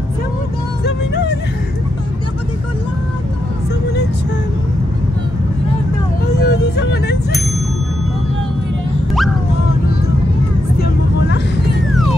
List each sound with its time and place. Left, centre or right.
6.4 s vehicle: left